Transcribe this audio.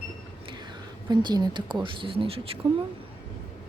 Пантіни також зі знижечками.